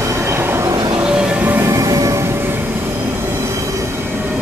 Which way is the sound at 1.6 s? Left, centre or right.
Right.